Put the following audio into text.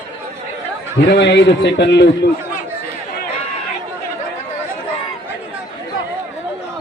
25 సెకండ్లు.